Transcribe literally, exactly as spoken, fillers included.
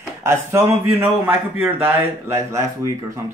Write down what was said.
As some of you know, my computer died like last week or something.